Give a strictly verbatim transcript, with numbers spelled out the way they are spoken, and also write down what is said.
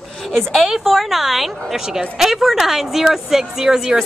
Is A four nine, there she goes, A four nine zero six zero zero.